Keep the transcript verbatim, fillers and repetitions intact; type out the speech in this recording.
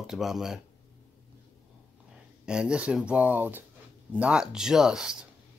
About, man. And this involved not just